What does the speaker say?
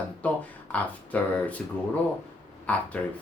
To after siguro after.